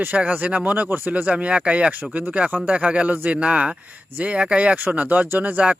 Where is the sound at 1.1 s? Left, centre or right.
Right.